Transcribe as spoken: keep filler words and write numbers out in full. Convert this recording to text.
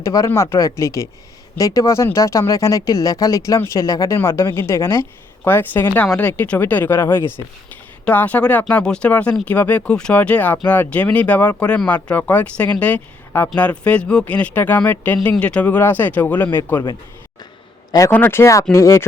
পারেন মাত্র এক ক্লিকে। দেখতে পাচ্ছেন, জাস্ট আমরা এখানে একটি লেখা লিখলাম, সেই লেখাটির মাধ্যমে কিন্তু এখানে কয়েক সেকেন্ডে আমাদের একটি ছবি তৈরি করা হয়ে গেছে। তো আশা করি আপনারা বুঝতে পারছেন কিভাবে খুব সহজে আপনারা জেমিনি ব্যবহার করে মাত্র কয়েক সেকেন্ডে আপনার ফেসবুক, ইনস্টাগ্রামে ট্রেন্ডিং যে ছবিগুলো আছে, এই ছবিগুলো মেক করবেন। এখন হচ্ছে আপনি এই।